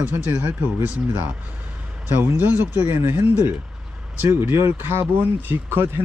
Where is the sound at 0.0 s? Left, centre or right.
Right.